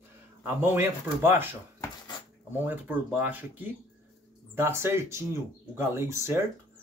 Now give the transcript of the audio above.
A mão entra por baixo, ó. A mão entra por baixo aqui, dá certinho o galeio certo.